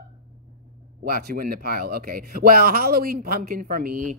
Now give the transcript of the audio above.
Wow, she went in the pile. Okay. Well, Halloween pumpkin for me.